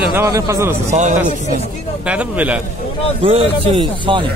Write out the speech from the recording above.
Nə var, nə pazar olsun? Sağ olun. Nədir bu belə? Bu şey, sani.